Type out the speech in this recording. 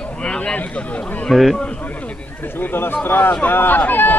Giù dalla strada!